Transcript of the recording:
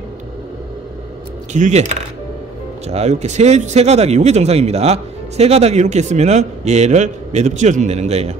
길게, 자, 이렇게 세 가닥이, 요게 정상입니다. 세 가닥이 이렇게 있으면은 얘를 매듭 지어주면 되는 거예요.